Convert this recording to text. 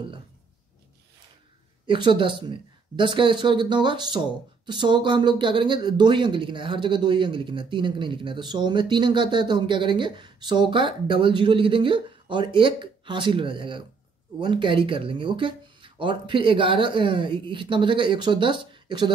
110 में 10 का स्क्वायर कितना होगा 100। तो 100 का हम लोग क्या करेंगे, दो ही अंक लिखना है, हर जगह दो ही अंक लिखना है, तीन अंक नहीं लिखना है। तो 100 में 3 अंक आता है तो हम क्या करेंगे, 100 का 00 लिख देंगे और एक हासिल रह जाएगा, 1 कैरी कर लेंगे। ओके, और फिर 11 कितना बचेगा, 110, 110।